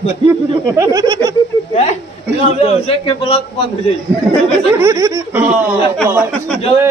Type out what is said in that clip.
हैं? के ब्लॉक बंद हो जाई। हाँ।